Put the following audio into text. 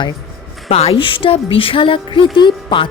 22টা বিশালাকৃতি।